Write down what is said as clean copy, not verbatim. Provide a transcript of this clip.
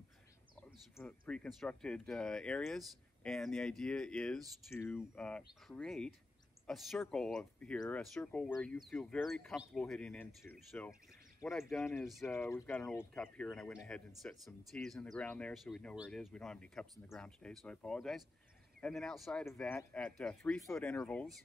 Pre-constructed areas, and the idea is to create a circle of here, a circle where you feel very comfortable hitting into. So what I've done is we've got an old cup here, and I went ahead and set some tees in the ground there so we know where it is. We don't have any cups in the ground today, so I apologize. And then outside of that, at 3-foot intervals,